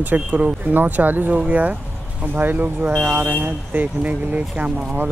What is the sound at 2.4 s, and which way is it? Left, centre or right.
Speech, right.